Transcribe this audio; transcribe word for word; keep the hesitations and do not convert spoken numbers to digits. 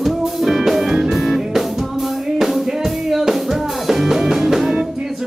Room, yeah. Ain't no mama, ain't no daddy of the bride. Ain't no dancer.